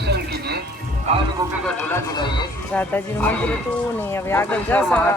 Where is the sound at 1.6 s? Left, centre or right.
Centre.